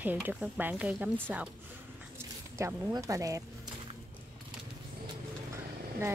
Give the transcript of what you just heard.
Thiệu cho các bạn cây gấm sọc trồng cũng rất là đẹp. Đây.